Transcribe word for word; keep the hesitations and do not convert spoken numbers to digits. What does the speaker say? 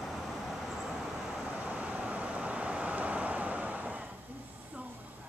Man, it was so much better.